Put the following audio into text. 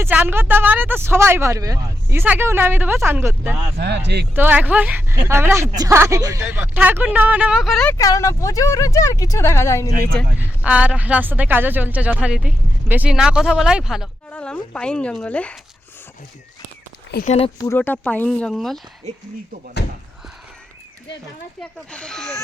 চান করতে পারে তো সবাই পারবে, ঈশাকেও নামিয়ে দেবো চান করতে। হ্যাঁ ঠিক। তো এখন আমরা যাই ঠাকুর নামা নামা করে, কেননা প্রচুর উঁচু আর কিছু দেখা যায়নি নিচে। আর রাস্তাতে কাজও চলছে যথারীতি, বেশি না কথা বলাই ভালো। দাঁড়ালাম পাইন জঙ্গলে, এখানে পুরোটা পাইন জঙ্গল।